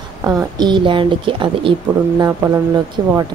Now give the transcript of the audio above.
ఈ ల్యాండ్కి, అది ఇప్పుడున్న పొలంలోకి వాటర్.